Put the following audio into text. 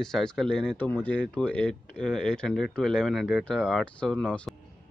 इस साइज़ का लेने तो मुझे तो 800 to 1100, 800 900।